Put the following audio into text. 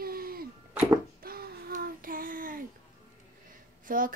Bomb tag. So I'll